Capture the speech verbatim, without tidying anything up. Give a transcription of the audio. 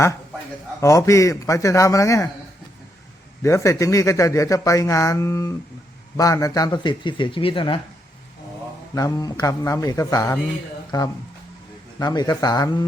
ฮะ อ๋อพี่ไปจะทำอะไรเงี้ย เดี๋ยวเสร็จจากนี้ก็จะเดี๋ยวจะไปงาน บ้านอาจารย์ประสิทธิ์ที่เสียชีวิตนะนะ นำครับนำเอกสารครับ นำเอกสาร